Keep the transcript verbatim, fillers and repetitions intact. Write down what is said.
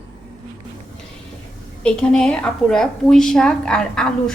এখানে আপুরা পুঁই শাক আর আলু।